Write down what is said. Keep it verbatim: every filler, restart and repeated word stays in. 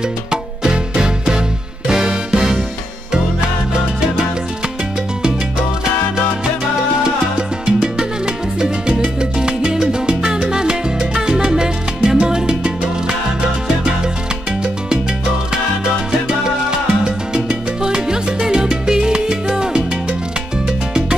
Una noche más, una noche más. Ámame por siempre, te lo estoy pidiendo. Ámame, ámame, mi amor. Una noche más, una noche más. Por Dios te lo pido.